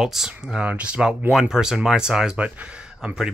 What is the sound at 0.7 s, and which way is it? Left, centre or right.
Speech, centre.